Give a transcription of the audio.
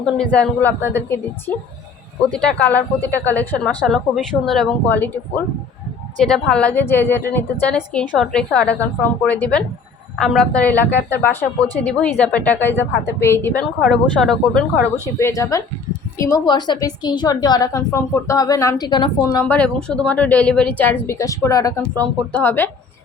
নতুন ডিজাইনগুলো আপনাদেরকে দিচ্ছি। প্রতিটা কালার, প্রতিটা কালেকশন মাশাআল্লাহ খুবই সুন্দর এবং কোয়ালিটিফুল। যেটা ভালো লাগে, যে যেটা নিতে চান, স্ক্রিনশট রেখে অর্ডার কনফার্ম করে দিবেন। আমরা আপনার এলাকায় আপনার বাসায় পৌঁছে দিব। হিজাবের টাকা হিজাব হাতে পেয়ে দিবেন। ঘরে বসে অর্ডার করবেন, ঘরে বসে পেয়ে যাবেন। ইমো হোয়াটসঅ্যাপে স্ক্রিনশট দিয়ে অর্ডার কনফার্ম করতে হবে। নাম, ঠিকানা, ফোন নাম্বার এবং শুধুমাত্র ডেলিভারি চার্জ বিকাশ করে অর্ডার কনফার্ম করতে হবে।